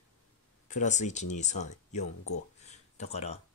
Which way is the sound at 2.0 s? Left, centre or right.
Left.